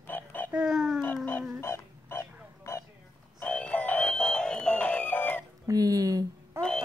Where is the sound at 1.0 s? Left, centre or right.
Left.